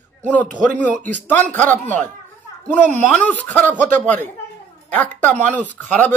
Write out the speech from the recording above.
কোনো ধর্মীয় স্থান খারাপ নয়, কোনো মানুষ খারাপ হতে পারে। একটা মানুষ খারাপ।